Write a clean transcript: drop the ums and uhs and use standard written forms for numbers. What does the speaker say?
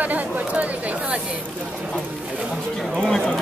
걸 쳐니까 이상하지? 너무.